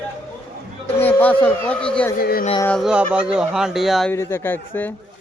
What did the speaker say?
પાછળ પહોંચી ગયા છે ને જો આ બાજુ હાંડિયા આવી રીતે કંઈક છે.